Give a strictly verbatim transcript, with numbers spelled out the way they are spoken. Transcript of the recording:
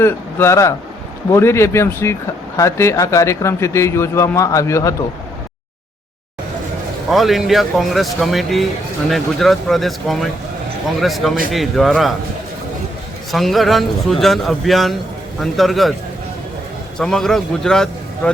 દ્વારા બોડેલી એપીએમસી ખાતે આ કાર્યક્રમ છે તે યોજવામાં આવ્યો હતો. All India Congress committee અને ગુજરાત પ્રદેશ કોમે- કોંગ્રેસ કમિટી દ્વારા સંગઠન સૃજન અભિયાન અંતર્ગત સમગ્ર ગુજરાત.